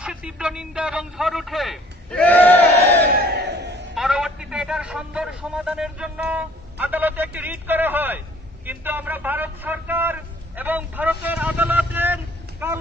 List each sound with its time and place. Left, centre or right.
0.0 s a man's voice: centre
3.0 s crowd: right
3.9 s a man's voice: centre